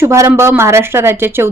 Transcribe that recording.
शुभारंभ महाराष्ट्र राज्याचे.